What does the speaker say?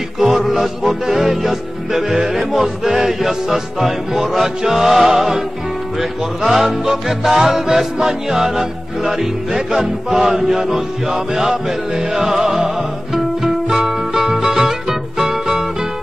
Licor las botellas, beberemos de ellas hasta emborrachar, recordando que tal vez mañana Clarín de campaña nos llame a pelear.